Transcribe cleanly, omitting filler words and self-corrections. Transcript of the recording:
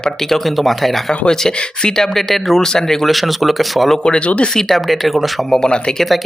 ব্যাপারটিকেও কিন্তু মাথায় রাখা হয়েছে। সিট আপডেটের রুলস অ্যান্ড রেগুলেশনসগুলোকে ফলো করে যদি সিট আপডেটের কোনো সম্ভাবনা থেকে থাকে।